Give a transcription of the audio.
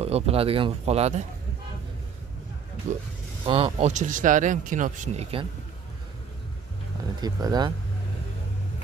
Yopiladigan bo'lib qoladi. Bu ochilishlari ham кнопочный ekan. Mana tepadan.